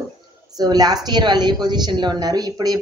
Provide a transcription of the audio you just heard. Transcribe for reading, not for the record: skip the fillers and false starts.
So last year వాళ్ళు ఏ పొజిషన్లో ఉన్నారు, ఇప్పుడు ఏ